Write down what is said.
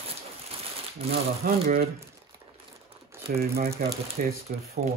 Another 100 to make up a test of 400.